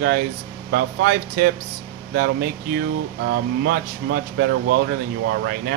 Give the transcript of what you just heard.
Guys, about 5 tips that'll make you a much, much better welder than you are right now.